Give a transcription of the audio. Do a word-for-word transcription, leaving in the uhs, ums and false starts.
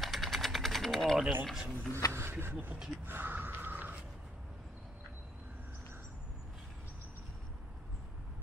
Oh, they like some good ones picking up a troop.